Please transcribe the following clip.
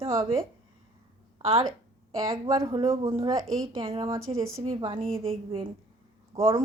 হবে। আর একবার হলেও বন্ধুরা এই ট্যাংরা মাছের রেসিপি বানিয়ে দেখবেন। গরম।